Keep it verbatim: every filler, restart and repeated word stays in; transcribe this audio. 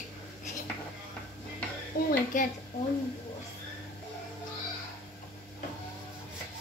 Oh my God, almost.